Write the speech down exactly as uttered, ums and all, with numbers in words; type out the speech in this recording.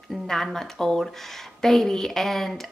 nine month old baby, and